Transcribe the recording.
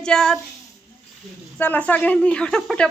चला सगळ्यांनी एवढ्या मोठ्या.